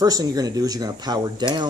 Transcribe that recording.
First thing you're going to do is you're going to power down.